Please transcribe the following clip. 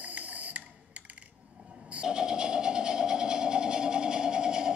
(no speech)